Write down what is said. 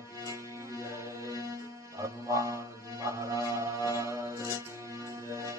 की जय, हनुमान जी महाराज की जय।